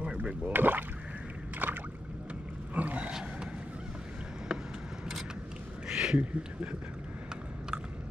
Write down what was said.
Come here, big boy.